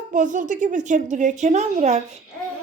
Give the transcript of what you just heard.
Bozuldu gibi duruyor. Kenan Burak.